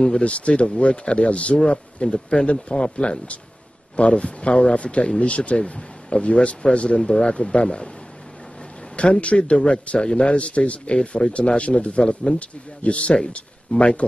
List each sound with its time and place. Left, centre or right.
0.2 s a man's voice: left
7.0 s speech: centre
7.2 s a man's voice: left
8.9 s a man's voice: left